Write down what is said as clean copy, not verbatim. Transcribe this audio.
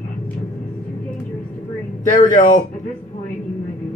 It's too dangerous to bring. There we go. At this point, you might be.